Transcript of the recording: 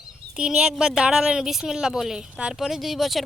তিনি একবার দাঁড়ালেন বিসমিল্লাহ বলে। তারপরে 2 বছর।